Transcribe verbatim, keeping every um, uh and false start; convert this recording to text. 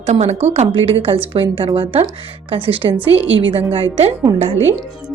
మొత్తం మనకు కంప్లీట్గా కలిసిపోయిన తర్వాత కన్సిస్టెన్సీ ఈ విధంగా అయితే ఉండాలి.